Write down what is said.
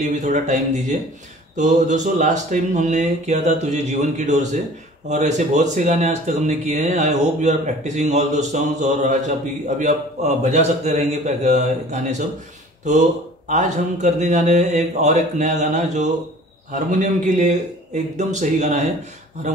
भी थोड़ा टाइम दीजिए। तो दोस्तों, लास्ट टाइम हमने किया था तुझे जीवन की डोर से, और ऐसे बहुत से गाने आज तक हमने किए हैं। I hope you are practicing all those songs, और आज अभी आप बजा सकते रहेंगे गाने सब। तो आज हम करने जा रहे हैं एक नया गाना जो हारमोनियम के लिए एकदम सही गाना है।